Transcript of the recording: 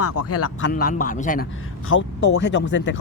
ากกว่าแค่หลักพันล้านบาทไม่ใช่นะเขาโตแค่2%แต่